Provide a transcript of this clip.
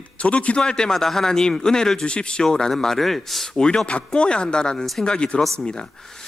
저도 기도할 때마다 하나님 은혜를 주십시오라는 말을 오히려 바꿔야 한다라는 생각이 들었습니다.